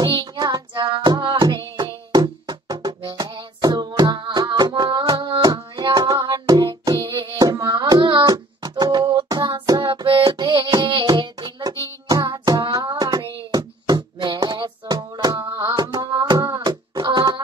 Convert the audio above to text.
दियां जाने। मैं सुनावां आन के मां, तू तां सब दे दिल दियां जाने। मैं सुनावां।